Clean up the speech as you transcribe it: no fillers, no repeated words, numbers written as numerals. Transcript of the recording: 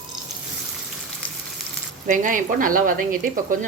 வெங்காயம் இப்போ நல்லா வதங்கிட்டு இப்போ கொஞ்சம்